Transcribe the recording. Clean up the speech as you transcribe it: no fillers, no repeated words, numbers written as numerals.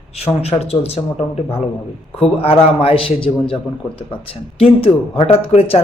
সংসার চলছে মোটামুটি ভালোভাবে, খুব আরাম আয়েসে জীবনযাপন করতে পারছেন। কিন্তু হঠাৎ করে 4